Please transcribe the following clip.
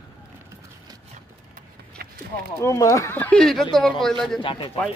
ও মা, এটা তো আমার ভয় লাগে।